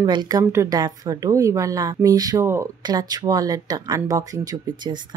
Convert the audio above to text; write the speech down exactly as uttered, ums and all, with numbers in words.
Welcome to డాఫర్డు. ఇవాళ Meesho clutch wallet unboxing చూపించేస్తాను.